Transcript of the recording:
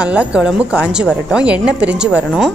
நல்லா குழம்பு காஞ்சி வரட்டும், எண்ணெய் பிரிஞ்சு வரணும்.